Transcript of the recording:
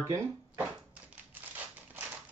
Larkin.